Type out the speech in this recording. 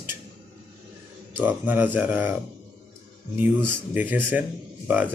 তো আপনারা যারা নিউজ দেখেছেন বা